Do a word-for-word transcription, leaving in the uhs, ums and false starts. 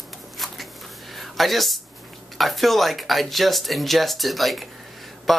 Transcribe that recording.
I just, I feel like I just ingested like about